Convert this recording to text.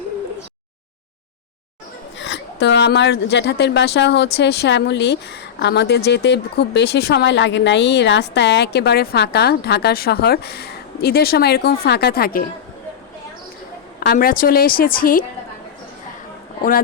তো আমার জ্যাঠাতের বাসা হচ্ছে শ্যামলী। আমাদের যেতে খুব বেশি সময় লাগে নাই, রাস্তা একেবারে ফাঁকা। ঢাকার শহর ঈদের সময় এরকম ফাঁকা থাকে। আমরা চলে এসেছি। ওনাদের।